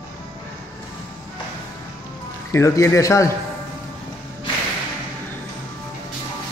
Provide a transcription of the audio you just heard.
Que no tiene sal.